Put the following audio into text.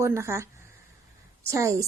นะคะ ใช้